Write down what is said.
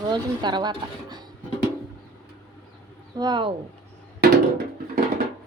రోజుల తర్వాత. వావ్.